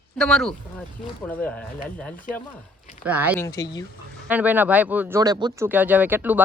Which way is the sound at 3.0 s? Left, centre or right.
Centre.